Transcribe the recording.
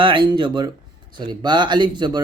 আইন জবর, সরি, বা আলিফ জবর।